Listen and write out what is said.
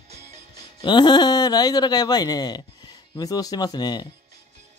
ライドラがやばいね。無双してますね。